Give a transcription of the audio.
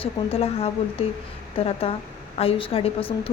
शकुंतला हा बोलते. तर आता आयुष गाडीपासून.